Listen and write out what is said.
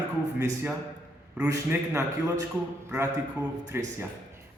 Вмися, рушник на кілочку, братику втрися.